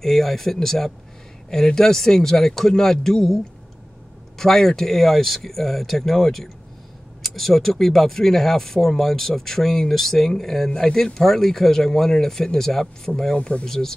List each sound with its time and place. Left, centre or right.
0.0 s speech: centre
4.4 s speech: centre
13.7 s speech: centre